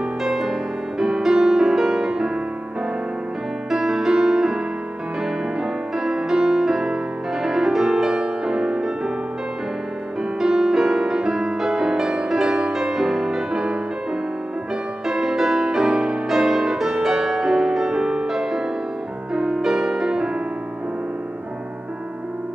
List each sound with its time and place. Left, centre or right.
0.2 s music: centre
3.7 s music: centre
10.4 s music: centre
15.0 s music: centre
18.2 s music: centre